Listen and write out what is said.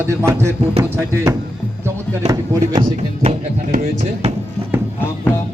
আমাদের মাঠের পূর্ব সাইডে চমৎকার একটি পরিবেশে কিন্তু এখানে রয়েছে। আমরা।